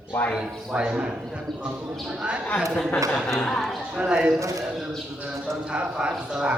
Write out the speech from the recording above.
ไว ไวมากท่านความทุกข์ เมื่อไร ตอนเช้าฟ้าสว่าง